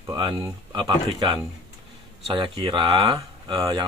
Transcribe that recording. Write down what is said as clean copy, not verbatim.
Bawaan pabrikan. Saya kira yang